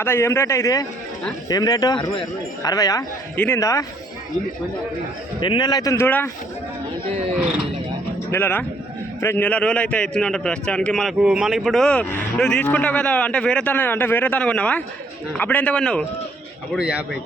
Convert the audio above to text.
అదే ఏం రేట్ ఇది? ఏం రేటు? 60. 60యా? ఈనిందా? ఎన్ని నెలలు అవుతుంది దూడ? నెలనా ఫ్రెండ్స్? నెల రోజులు అయితే అవుతుందంట ప్రస్తుతానికి. మనకు ఇప్పుడు నువ్వు తీసుకుంటావు కదా, అంటే వేరే తన కొన్నావా? అప్పుడు ఎంత కొన్నావు? అప్పుడు 50.